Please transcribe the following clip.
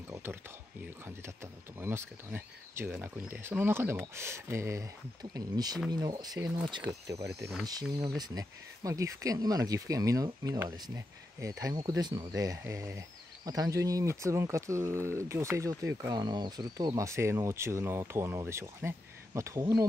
化を取るという感じだったんだと思いますけどね、重要な国で、その中でも、特に西美濃、西濃地区って呼ばれている西美濃ですね。岐阜県、今の岐阜県美濃はですね、大国ですので、単純に3つ分割行政上というか、すると、西濃、中濃、東濃でしょうかね。東濃。